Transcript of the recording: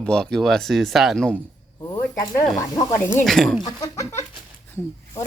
บอกอยู่ว่าซื้อซ่านม โอ้ยจักเด้อบาดนี้เขาก็ได้ยิน